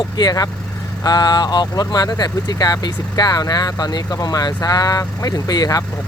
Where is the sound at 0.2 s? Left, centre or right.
Left.